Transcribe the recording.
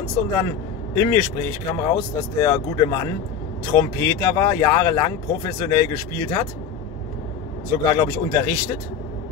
Und dann im Gespräch kam raus, dass der gute Mann Trompeter war, jahrelang professionell gespielt hat, sogar, glaube ich, unterrichtet.